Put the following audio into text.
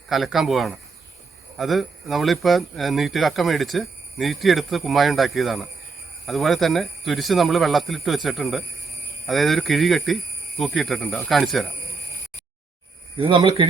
കലക്കാൻ പോവുകയാണ്. അത് നമ്മളിപ്പോൾ നീറ്റുകക്ക മേടിച്ച് നീറ്റിയെടുത്ത് കുമ്മായം ഉണ്ടാക്കിയതാണ്. അതുപോലെ തന്നെ തുരിശ് നമ്മൾ വെള്ളത്തിലിട്ട് വെച്ചിട്ടുണ്ട്. അതായത് ഒരു കിഴി കെട്ടി തൂക്കിയിട്ടിട്ടുണ്ട്. അത് കാണിച്ചു തരാം. ഇത് നമ്മൾ കിഴി.